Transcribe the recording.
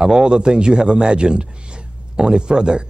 Of all the things you have imagined, only further.